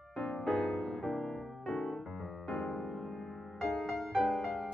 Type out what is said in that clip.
(no speech)